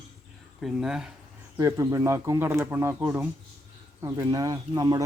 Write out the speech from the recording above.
പിന്നെ വേപ്പിൻ പിണ്ണാക്കും കടലപ്പിണ്ണാക്കും ഇടും. പിന്നെ നമ്മുടെ